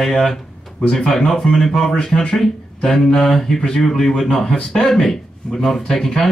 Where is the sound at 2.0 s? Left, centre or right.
Centre.